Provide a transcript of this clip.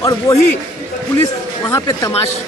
और वही पुलिस वहाँ पे